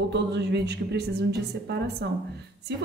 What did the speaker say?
Ou todos os vídeos que precisam de separação. Se